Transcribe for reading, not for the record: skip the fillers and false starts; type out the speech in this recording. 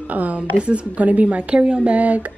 This is going to be my carry-on bag.